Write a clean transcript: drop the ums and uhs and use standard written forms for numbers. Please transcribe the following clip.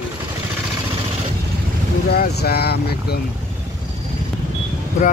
फुरा जाम एकदम।